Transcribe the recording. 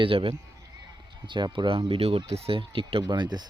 যাবেন। যে আপুরা ভিডিও করতেছে, টিকটক বানাইতেছে।